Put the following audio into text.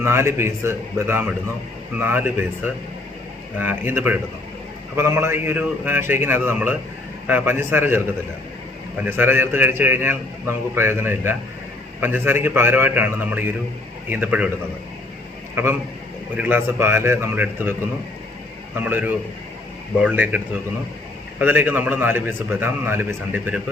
4 piece ബദാം ഇടുന്നു, 4 piece ഈന്തപ്പഴം ഇടുന്നു. അപ്പോൾ നമ്മൾ ഈ ഒരു ഷേക്കിനകത്ത് നമ്മൾ പഞ്ചസാര ചേർക്കത്തില്ല. പഞ്ചസാര ചേർത്ത് കഴിച്ചു കഴിഞ്ഞാൽ നമുക്ക് പ്രയോജനമില്ല. പഞ്ചസാരയ്ക്ക് പകരമായിട്ടാണ് നമ്മൾ ഈ ഒരു ഈന്തപ്പഴം ഇടുന്നത്. അപ്പം ഒരു ഗ്ലാസ് പാല് നമ്മളെടുത്ത് വെക്കുന്നു. നമ്മളൊരു ബൗളിലേക്ക് എടുത്ത് വെക്കുന്നു. അതിലേക്ക് നമ്മൾ 4 പീസ് ബദാം, 4 പീസ് അണ്ടിപ്പരിപ്പ്.